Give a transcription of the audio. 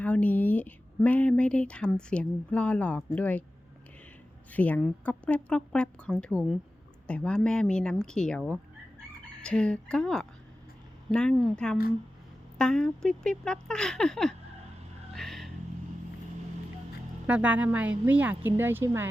ช้านี้แม่ไม่ได้ทำเสียงล่อหลอกด้วย เสียงก๊อบแกรบก๊อบแกรบของถุง แต่ว่าแม่มีน้ำเขียว เธอก็ นั่งทำตาปริบๆหลับตา หลับตาทำไมไม่อยากกินด้วยใช่ไหม?